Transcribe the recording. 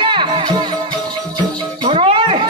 म्हणून.